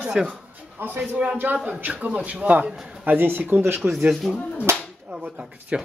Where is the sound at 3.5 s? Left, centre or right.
Right.